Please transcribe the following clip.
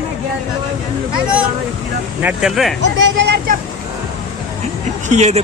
Net चल रहा है? ये देखो।